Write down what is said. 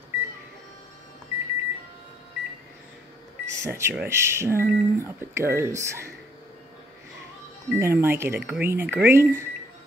Saturation, up it goes. I'm going to make it a greener green.